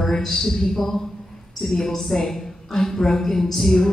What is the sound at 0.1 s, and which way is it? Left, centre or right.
A woman's voice, centre.